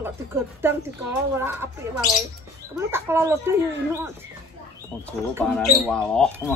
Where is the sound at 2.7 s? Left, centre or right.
Centre.